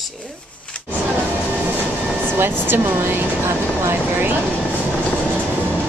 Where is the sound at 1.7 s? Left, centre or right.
Right.